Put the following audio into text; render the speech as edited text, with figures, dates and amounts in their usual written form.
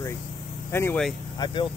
Anyway, I built